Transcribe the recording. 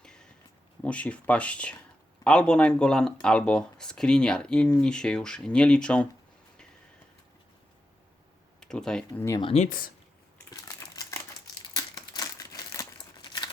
Musi wpaść albo Nainggolan, albo Skriniar. Inni się już nie liczą. Tutaj nie ma nic.